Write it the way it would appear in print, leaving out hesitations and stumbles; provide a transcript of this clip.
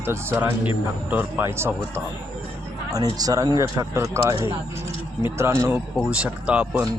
तर जरांगे फॅक्टर पाहायचा होता आणि जरांगे फॅक्टर काय आहे मित्रांनो, पाहू शकता आपण.